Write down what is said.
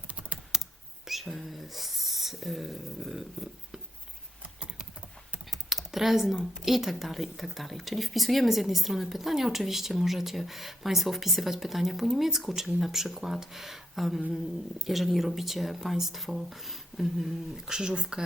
przez Drezno i tak dalej, i tak dalej. Czyli wpisujemy z jednej strony pytania, oczywiście możecie Państwo wpisywać pytania po niemiecku, czyli na przykład jeżeli robicie Państwo krzyżówkę.